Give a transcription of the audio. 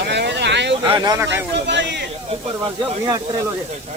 હા, ના ના, કઈ વાંધો નહીં. ઉપર વાલ છે, વિનાટ કરેલો છે.